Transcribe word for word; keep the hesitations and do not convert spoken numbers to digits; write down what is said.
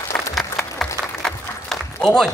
思い。